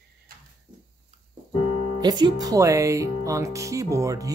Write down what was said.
If you play on keyboard,